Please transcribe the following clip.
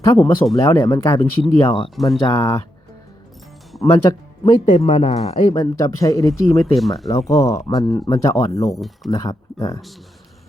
ถ้าผมผสมแล้วเนี่ยมันกลายเป็นชิ้นเดียวอะมันจะไม่เต็ม mana เอ้ยมันจะใช้ energy ไม่เต็มอ่ะแล้วก็มันจะอ่อนลงนะครับ